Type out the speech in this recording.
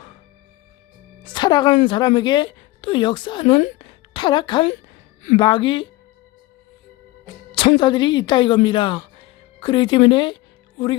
살아가는 사람에게 또 역사하는 타락한 마귀 천사들이 있다 이겁니다. 그렇기 때문에 우리가